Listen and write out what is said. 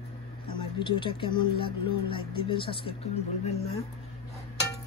আমার ভিডিওটা কেমন লাগলো লাইক দিবেন, সাবস্ক্রাইব করবেন, বলবেন না।